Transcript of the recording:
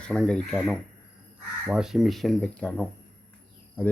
ഭക്ഷണം കഴിക്കാനോ washing machine വെക്കാനോ.